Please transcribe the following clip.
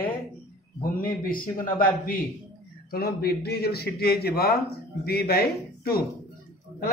ଭୂମି ବିସିକୁ ନେବା ବି, ତେଣୁ BD ଯୋଉ CD ହେଇଯିବ B/2 ହେଲା।